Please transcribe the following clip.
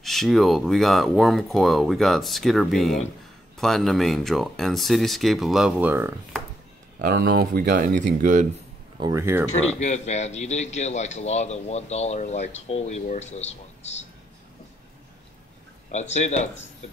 Shield, we got Wurmcoil, we got Skitterbeam, Platinum Angel, and Cityscape Leveler. I don't know if we got anything good over here. Pretty good, man. You did get like a lot of the $1 like totally worthless ones. I'd say that's